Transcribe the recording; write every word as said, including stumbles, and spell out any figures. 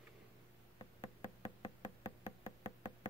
(no speech)